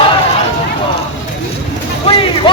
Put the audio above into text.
We